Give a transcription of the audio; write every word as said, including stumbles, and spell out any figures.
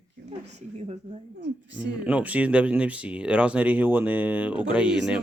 Та всі його знають. Ну, всі. Ну, всі, не не всі. Різні регіони України.